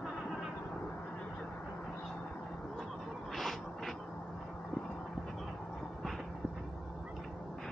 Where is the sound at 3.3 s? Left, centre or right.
Centre.